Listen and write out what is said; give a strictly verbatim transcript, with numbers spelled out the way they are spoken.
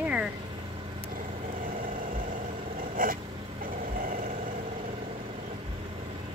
There.